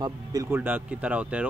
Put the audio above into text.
बिल्कुल डक की तरह होते हैं।